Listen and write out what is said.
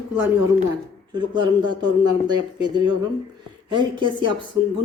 Kullanıyorum ben. Çocuklarımda, torunlarımda yapıp yediriyorum. Herkes yapsın.